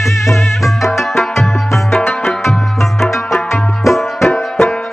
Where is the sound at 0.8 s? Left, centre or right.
Centre.